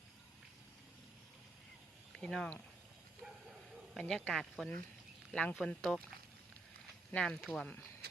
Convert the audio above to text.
พี่น้อง บรรยากาศฝน หลังฝนตก น้ำท่วม